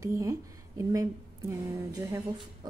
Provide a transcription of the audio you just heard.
हैं। इनमें जो है वो।